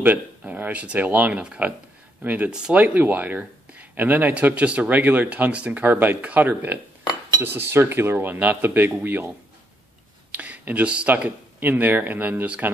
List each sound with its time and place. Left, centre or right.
0.0 s speech: right
10.3 s speech: right